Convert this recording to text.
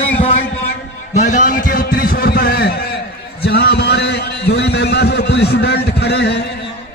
Point मैदान के उत्तरी छोर पर है, जहां हमारे जूरी मेंबर्स और कुछ स्टूडेंट खड़े हैं।